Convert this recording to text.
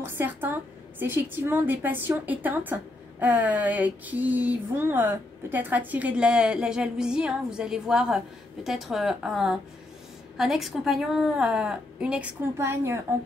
Pour certains, c'est effectivement des passions éteintes qui vont peut-être attirer de la jalousie. Hein. Vous allez voir peut-être un ex-compagnon, une ex-compagne en